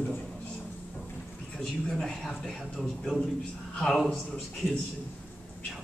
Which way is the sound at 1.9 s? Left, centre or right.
Centre.